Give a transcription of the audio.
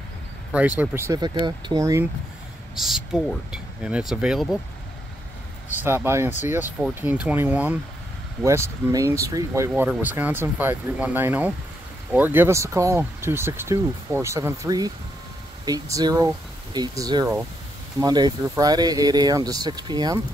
Chrysler Pacifica Touring Sport, and it's available. Stop by and see us, 1421 West Main Street, Whitewater, Wisconsin, 53190, or give us a call, 262-473-8080. Monday through Friday, 8 a.m. to 6 p.m.